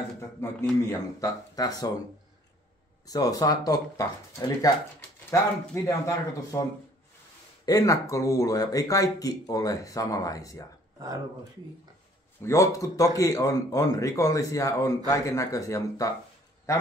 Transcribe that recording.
Näytetä noita nimiä, mutta tässä on, se on totta. Eli tämän videon tarkoitus on ennakkoluuloja, ei kaikki ole samanlaisia. Arvo siitä. Jotkut toki on rikollisia, on kaiken näköisiä, mutta.